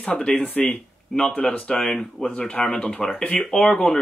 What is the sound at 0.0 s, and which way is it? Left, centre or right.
Speech, left.